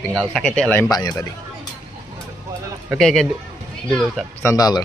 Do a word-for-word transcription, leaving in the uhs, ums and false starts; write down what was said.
Tinggal sakit lah empaknya tadi. Oke, oke dulu Ustaz, santai lo.